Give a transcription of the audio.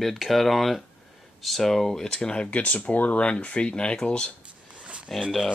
Mid cut on it, so it's going to have good support around your feet and ankles. And